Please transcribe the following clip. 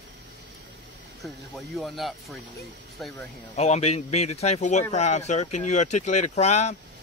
Put it this way, you are not free to leave. Stay right here. Oh, I'm being detained for what crime, sir? Can you articulate a crime?